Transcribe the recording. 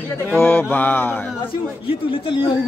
ओ भाई। ये तू ले चलिए।